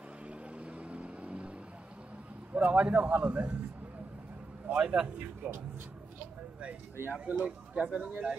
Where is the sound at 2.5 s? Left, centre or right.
Right.